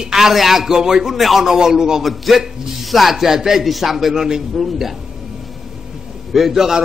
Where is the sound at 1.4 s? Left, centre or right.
Centre.